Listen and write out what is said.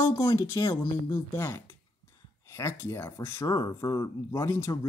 Going to jail when we move back. Heck yeah, for sure. For running to